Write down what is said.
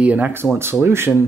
An excellent solution.